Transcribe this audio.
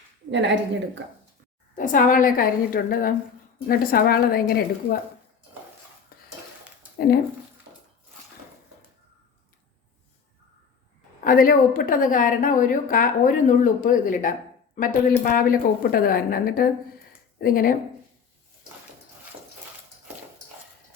ഞാൻ അരിഞ്ഞെടുക്കാം. സവാളയൊക്കെ അരിഞ്ഞിട്ടുണ്ട്. എന്നിട്ട് സവാള ഇങ്ങനെ എടുക്കുക. പിന്നെ അതിൽ ഉപ്പിട്ടത് കാരണം ഒരു നുള്ളുപ്പ് ഇതിലിടാം. മറ്റതിൽ മാവിലൊക്കെ ഉപ്പിട്ടത് കാരണം. എന്നിട്ട് ഇതിങ്ങനെ.